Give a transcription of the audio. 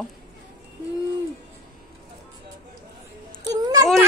कितना।